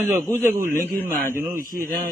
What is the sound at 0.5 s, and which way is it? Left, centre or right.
Speech, right.